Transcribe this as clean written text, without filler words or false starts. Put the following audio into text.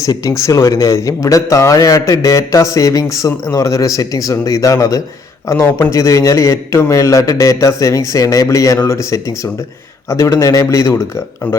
സെറ്റിങ്സുകൾ വരുന്നതായിരിക്കും. ഇവിടെ താഴെയായിട്ട് ഡേറ്റ സേവിങ്സ് എന്ന് പറഞ്ഞൊരു സെറ്റിങ്സ് ഉണ്ട്. ഇതാണത്. അന്ന് ഓപ്പൺ ചെയ്ത് കഴിഞ്ഞാൽ ഏറ്റവും മേളിലായിട്ട് data savings enable ചെയ്യാനുള്ളൊരു settings ഉണ്ട്. അതിവിടെ നിന്ന് എനേബിൾ ചെയ്ത് കൊടുക്കുക. കണ്ടോ?